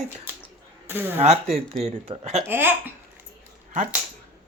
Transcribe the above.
आते तेरे तो। ए। हट।